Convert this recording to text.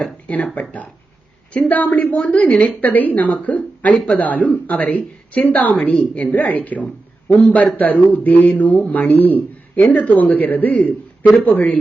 எனப்பட்டார். சிந்தாமணி போன்று நினைத்ததை நமக்கு அளிப்பதாலும் அவரை சிந்தாமணி என்று அழைக்கிறோம். உம்பர் தரு தேனு மணி என்று துவங்குகிறது திருப்புகழில்.